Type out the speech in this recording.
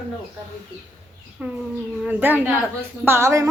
ఉండవు కర్రీకి. అదే అంటున్నారు బావేమో.